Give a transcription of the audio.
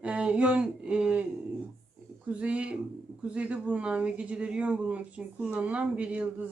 Kuzeyde bulunan ve geceleri yön bulmak için kullanılan bir yıldız.